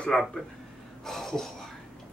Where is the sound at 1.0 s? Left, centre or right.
Centre.